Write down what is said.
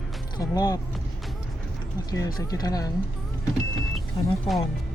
สองรอบ โอเคใส่เกียร์ถอยหลังถอยมาก่อน